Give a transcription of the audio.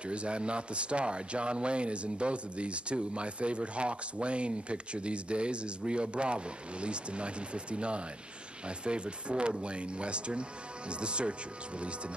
And not the star. John Wayne is in both of these two. My favorite Hawks Wayne picture these days is Rio Bravo, released in 1959. My favorite Ford Wayne Western is The Searchers, released in